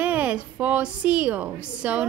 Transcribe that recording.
Yes, four seals. So.